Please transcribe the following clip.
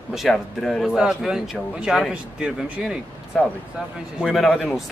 باش يعرف الدراري واش شنو كاين تا هو. وانت عارف اش دير، فهمتيني؟ صافي. صافي. المهم أنا غادي نوصل.